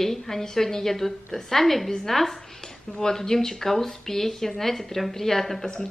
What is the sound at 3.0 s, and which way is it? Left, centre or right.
A woman's voice, centre.